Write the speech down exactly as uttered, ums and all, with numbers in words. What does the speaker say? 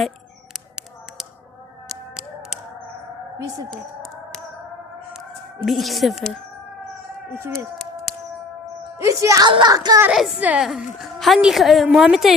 Bir sıfır. Bir iki sıfır. İki bir. Üç Allah kahretsin. Hangi ka- e, Muhammed Ali.